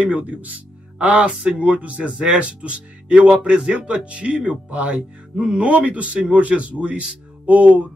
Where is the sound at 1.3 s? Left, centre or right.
Centre.